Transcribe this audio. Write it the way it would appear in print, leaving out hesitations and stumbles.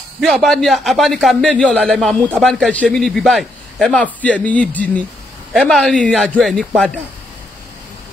Bí ọba ní abáníkà mẹ́ni ọ̀la lẹ máa mú, tabáníkà ṣe mí níbi báyìí, ẹ máa fi ẹ̀mí yín di ni, ẹ máa rin ìrìn àjò ẹ̀ ní padà.